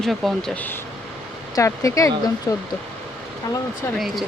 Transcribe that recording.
350, 4 থেকে একদম 14। কালার হচ্ছে। এই যে।